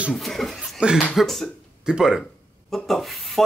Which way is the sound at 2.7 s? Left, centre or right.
Centre.